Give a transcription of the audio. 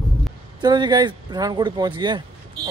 चलो जी गाइस, पठानकोट पहुंच गए हैं।